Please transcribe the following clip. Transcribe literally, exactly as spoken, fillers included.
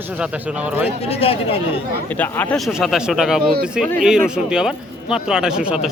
সাতাশশো না ভাই, এটা আঠাশশো সাতাশশো টাকা বলতেছি। এই রসুনটি আবার মাত্র আঠাশশো সাতাশশো।